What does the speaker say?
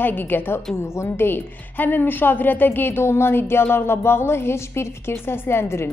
Həqiqətə uyğun deyil. Həmin müşavirədə qeyd olunan iddialarla bağlı heç bir fikir səsləndirilməyib.